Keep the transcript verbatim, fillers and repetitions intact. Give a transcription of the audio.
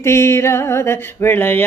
தீராத விளையா.